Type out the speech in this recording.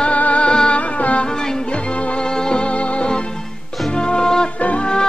Άγγιο.